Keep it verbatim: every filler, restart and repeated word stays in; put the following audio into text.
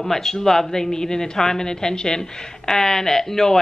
much love they need and time and attention. And no,